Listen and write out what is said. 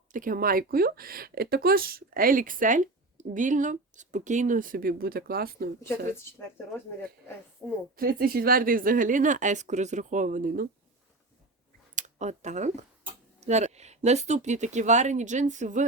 Таке майкою. Також LXL, вільно, спокійно собі буде класно. Хоча Все. 34 розмір, як S. Ну, 34-й взагалі на S розрахований. Ну. Отак. Зараз наступні такі варені джинси в